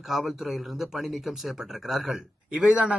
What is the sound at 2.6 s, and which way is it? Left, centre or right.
Speech, right.